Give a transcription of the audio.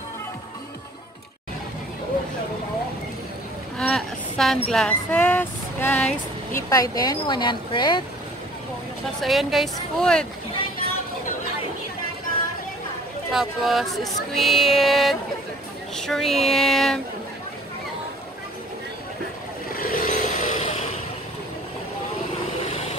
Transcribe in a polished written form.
Sunglasses, guys. Ipay din, 100. Tapos, ayan guys, food. Tapos, squid, shrimp.